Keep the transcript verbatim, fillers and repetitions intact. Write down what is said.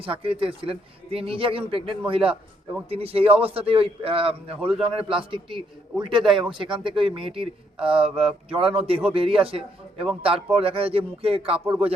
সাক্ষী দিতে এসেছিলেন, তিনি নিজে একজন প্রেগনেন্ট মহিলা এবং তিনি সেই অবস্থাতেই ওই আহ, হলুদ রঙের প্লাস্টিকটি উল্টে দেয় এবং সেখান থেকে ওই মেয়েটির আহ, জড়ানো দেহ বেরিয়ে আসে এবং তারপর দেখা যায় যে মুখে কাপড় গোজা।